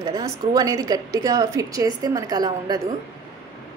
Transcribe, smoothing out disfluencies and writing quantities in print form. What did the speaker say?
కదా, స్క్రూ అనేది గట్టిగా ఫిట్ చేస్తే మనకు అలా ఉండదు.